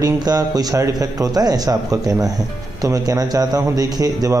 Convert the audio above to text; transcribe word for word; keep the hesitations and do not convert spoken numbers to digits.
का कोई side effect होता है, ऐसा आपका कहना है। तो मैं कहना चाहता हूँ, देखिए जब आप।